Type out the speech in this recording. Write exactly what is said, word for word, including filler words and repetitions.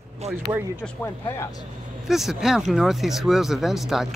Well, he's where you just went past. This is Pam from Northeast Wheels Events dot com.